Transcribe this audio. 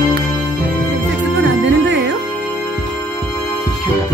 그럼 색소폰 안 되는 거예요?